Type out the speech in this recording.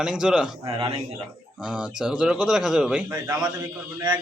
Running জোড়া? হ্যাঁ, running জোড়া। আচ্ছা, জোড়া কত রাখা যাবে ভাই? ভাই, দামাদামি করবেন।